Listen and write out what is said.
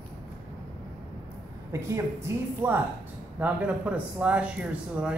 The key of D flat. Now I'm going to put a slash here so that I